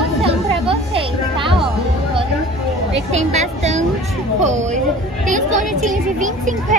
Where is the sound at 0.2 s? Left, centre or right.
Centre.